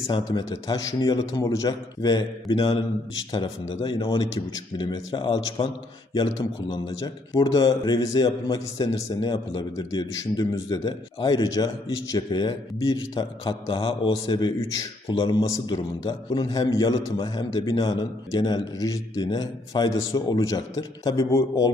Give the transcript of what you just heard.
cm taş yünü yalıtım olacak ve binanın iç tarafında da yine 12,5 mm alçıpan yalıtım kullanılacak. Burada revize yapılmak istenirse ne yapılabilir diye düşündüğümüzde de ayrıca iç cepheye bir kat daha OSB 3 kullanılması durumunda bunun hem yalıtıma hem de binanın genel rigidliğine faydası olacaktır. Tabii bu